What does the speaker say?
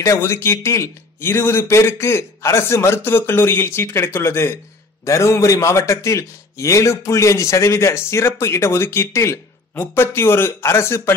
இட ஒதுக்கீட்டில் 20 பேருக்கு அரசு மருத்துவக் கல்லூரியில் சீட் கிடைத்துள்ளது. தருமபுரி மாவட்டத்தில் 7.5% சிறப்பு இடஒதுக்கீட்டில் 31 அரசு.